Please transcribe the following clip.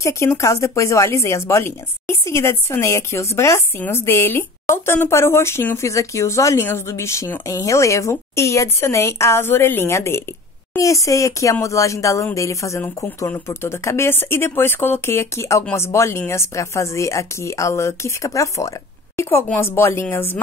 Que aqui no caso depois eu alisei as bolinhas. Em seguida adicionei aqui os bracinhos dele. Voltando para o rostinho, fiz aqui os olhinhos do bichinho em relevo e adicionei as orelhinhas dele. Comecei aqui a modelagem da lã dele fazendo um contorno por toda a cabeça e depois coloquei aqui algumas bolinhas para fazer aqui a lã que fica para fora. E com algumas bolinhas.